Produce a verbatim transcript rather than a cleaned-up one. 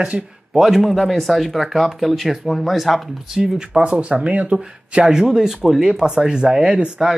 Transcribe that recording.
Pode mandar mensagem para cá, porque ela te responde o mais rápido possível, te passa orçamento, te ajuda a escolher passagens aéreas, tá?